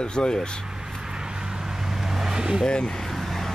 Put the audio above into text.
Is this. And